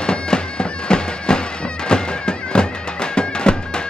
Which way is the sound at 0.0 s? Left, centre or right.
Left.